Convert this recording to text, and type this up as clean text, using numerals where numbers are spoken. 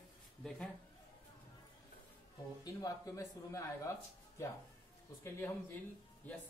देखें तो इन वाक्यों में शुरू में आएगा क्या, उसके लिए हम विल या।